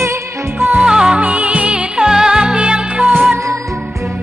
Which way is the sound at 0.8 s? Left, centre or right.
Centre.